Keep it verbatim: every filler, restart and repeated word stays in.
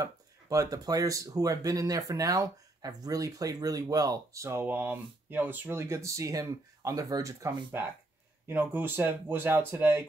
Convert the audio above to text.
But the players who have been in there for now have really played really well. So, um, you know, it's really good to see him on the verge of coming back. You know, Gusev was out today.